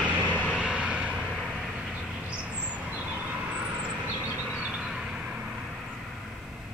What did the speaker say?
(no speech)